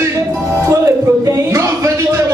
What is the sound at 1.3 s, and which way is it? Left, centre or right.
Speech, right.